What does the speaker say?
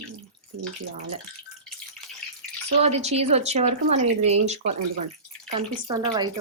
దీనికి రాలే. సో అది చీజ్ వచ్చే వరకు మనం ఇది వేయించుకోవాలి. ఎందుకంటే కనిపిస్తుందా వైట్?